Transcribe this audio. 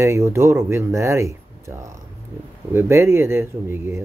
Your daughter will marry. 자, 왜 marry에 대해서 좀 얘기해요.